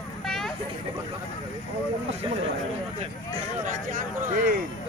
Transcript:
Pas.